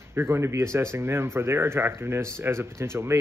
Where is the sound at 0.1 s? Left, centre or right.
Right.